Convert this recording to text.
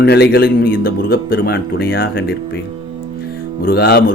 சூழ்நிலைகளிலும் இந்த முருகப்பெருமான் துணையாக நிற்பேன். முருகா.